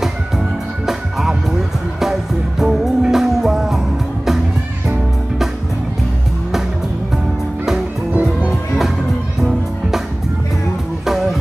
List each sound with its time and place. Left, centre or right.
2.6 s music: centre
8.1 s music: right
8.5 s music: centre